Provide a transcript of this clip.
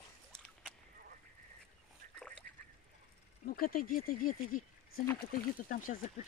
Ну-ка, отойди, отойди, отойди. Санек, отойди, то там сейчас запутаюсь.